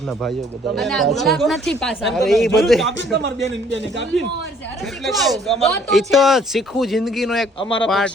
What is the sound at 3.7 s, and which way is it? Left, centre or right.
Speech, right.